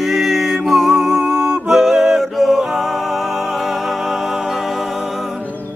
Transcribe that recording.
Berdoa.